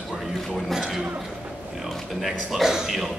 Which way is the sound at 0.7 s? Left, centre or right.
Centre.